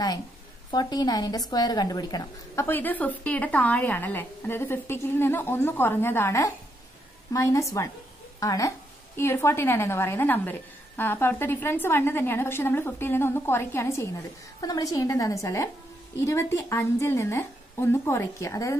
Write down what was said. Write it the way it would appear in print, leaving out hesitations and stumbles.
9, 49-ന്റെ square കണ്ടുപിടിക്കണം. അപ്പോൾ ഇത് 50യുടെ താഴെയാണല്ലേ, അതായത് 50-ൽ നിന്ന് ഒന്ന് കുറഞ്ഞതാണ് -1 ആണ് ഈ ഒരു 49 എന്ന് പറയുന്ന നമ്പർ. അപ്പൊ അവിടുത്തെ ഡിഫറൻസ് 1 തന്നെയാണ്, പക്ഷെ നമ്മൾ 50-ൽ നിന്ന് ഒന്ന് കുറയ്ക്കുകയാണ് ചെയ്യുന്നത്. അപ്പൊ നമ്മൾ ചെയ്യേണ്ടത് എന്താണെന്ന് വെച്ചാൽ 25-ൽ നിന്ന് ഒന്ന് കുറയ്ക്കുക, അതായത്